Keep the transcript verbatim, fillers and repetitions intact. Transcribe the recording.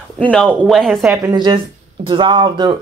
You know, what has happened to just dissolve the